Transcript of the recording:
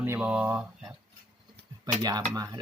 นี่บ่ครับ พยายามมา